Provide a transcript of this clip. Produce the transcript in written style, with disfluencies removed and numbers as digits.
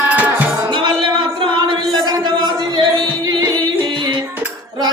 వల్లే మాత్రం ఆడవిల్ల కనకవాసి దేవి.